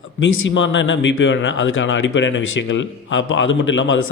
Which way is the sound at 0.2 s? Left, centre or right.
Left.